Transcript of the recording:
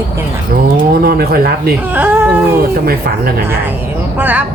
โอ้นอนไม่ค่อยรับนี่โอ้ทำไมฝันล่ะไงยาย รับ